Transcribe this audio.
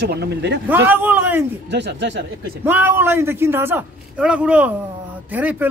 भन्न मिल्दैन। म आगो लगाइन्थेँ। जय सर, जय सर, एकैछिन। म आगो लगाइन्थेँ, किन थाहा छ? एउटा कुरो धेरै।